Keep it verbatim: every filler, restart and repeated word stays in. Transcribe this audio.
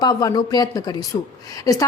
અપાવવાનો પ્રયત્ન કરીશું.